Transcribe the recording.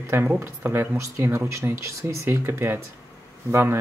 Time.ru представляет мужские наручные часы Seiko 5. Данная